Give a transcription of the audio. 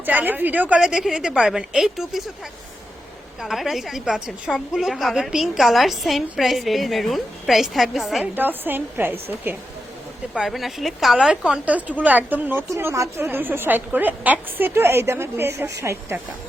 চাইলে ভিডিও কলে দেখে নিতে পারবেন। এই টু পিসও থাকবে, আপনারা দেখতেই পাচ্ছেন সবগুলো হবে pink colour, same price, red maroon, price থাকবে সেম, এটাও same price. ওকে, করতে পারবেন। আসলে কালার কন্ট্রাস্ট গুলো একদম নতুন, মাত্র 260 করে, এক সেটও এই দামে 260 টাকা।